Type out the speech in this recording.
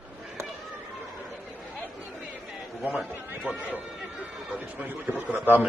Ακούγομαι. Λοιπόν, εδώ. Θα δείξουμε λίγο και πώς κρατάμε.